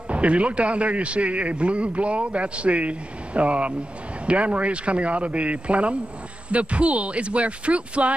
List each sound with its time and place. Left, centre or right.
0.1 s a man's voice: right